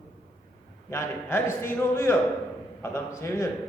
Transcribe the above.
Yani her isteğin oluyor. Adam sevinir.